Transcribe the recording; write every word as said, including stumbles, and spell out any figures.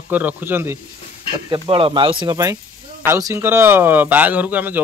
କରି ରଖୁଛନ୍ତି ତ କେବଳ ମାଉସୀଙ୍କ ପାଇଁ। ମାଉସୀଙ୍କର ବାହାଘରକୁ ଆମେ।